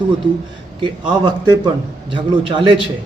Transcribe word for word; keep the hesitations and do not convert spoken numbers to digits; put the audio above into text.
હતું કે આ વખતે પણ ઝઘડો ચાલે છે.